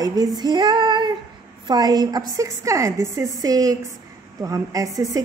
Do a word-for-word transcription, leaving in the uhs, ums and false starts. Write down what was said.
Is here five. अब six कहाँ है? This is six. तो हम ऐसे सिक्स।